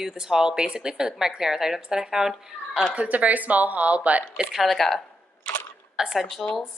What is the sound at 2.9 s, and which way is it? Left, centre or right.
A woman's voice, right.